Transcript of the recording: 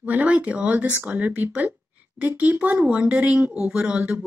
तुम्हाला माहिती आहे, all the scholar people, they keep on wandering over all the.